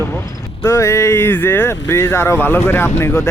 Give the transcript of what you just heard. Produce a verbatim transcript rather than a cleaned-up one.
তো এই যে ব্রিজ আরো ভালো করে আপনাকে।